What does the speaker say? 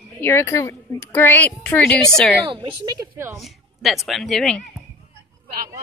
You're a great producer. We should make a film. That's what I'm doing.